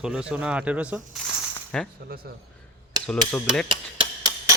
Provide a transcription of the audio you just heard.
1600 না 1800? হ্যাঁ, 1600। 1600 ব্লেড।